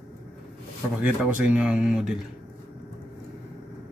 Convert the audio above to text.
Papakita ko sa inyo ang model.